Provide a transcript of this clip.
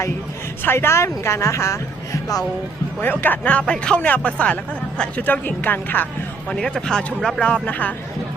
ใช้ได้เหมือนกันนะคะ เราไว้โอกาสหน้าไปเข้าแนวปราสาทแล้วก็ใส่ชุดเจ้าหญิงกันค่ะ วันนี้ก็จะพาชมรอบๆนะคะ